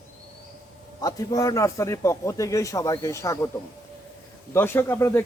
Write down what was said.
আতিফার নার্সারির পক্ষ থেকে সবাইকে স্বাগতম। দর্শক, আপনারা।